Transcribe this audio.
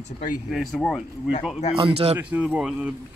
To be here. There's the warrant. We've got the possession of the warrant.